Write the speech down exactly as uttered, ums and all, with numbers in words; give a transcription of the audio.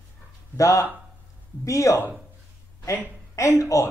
The be all and end all.